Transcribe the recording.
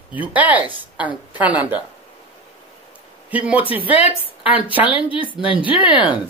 US, and Canada. He motivates and challenges Nigerians.